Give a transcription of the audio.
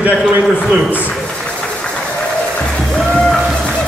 Decorate their flutes.